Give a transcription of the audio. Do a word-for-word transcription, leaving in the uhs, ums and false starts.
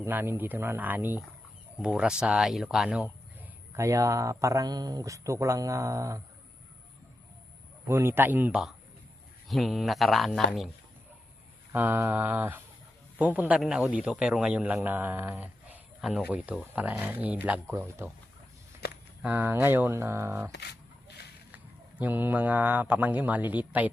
Namin dito na ani, buras sa Ilocano. Kaya parang gusto ko lang uh, gunitain ba yung nakaraan namin. Ah, pumupunta rin ako dito pero ngayon lang na ano ko ito para i-vlog ko ito. Ah, ngayon ah, yung mga pamangkin maliliit pa.